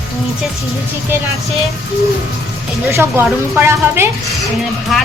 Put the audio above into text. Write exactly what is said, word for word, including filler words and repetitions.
নিচে chilli chicken আছে, এগুলো সব গরম করা হবে। এখানে ভাত।